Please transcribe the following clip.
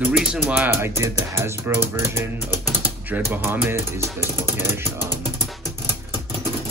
The reason why I did the Hasbro version of Dread Bahamut is Despotkesh.